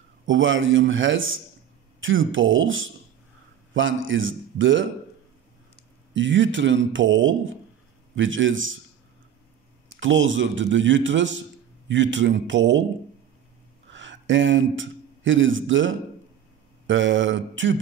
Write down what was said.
Ovarium has two poles. One is the uterine pole, which is closer to the uterus, uterine pole, and here is the